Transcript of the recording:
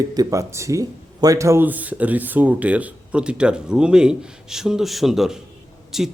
দেখতে পাচ্ছি white house রিসোর্টের প্রতিটা রুমেই সুন্দর সুন্দর।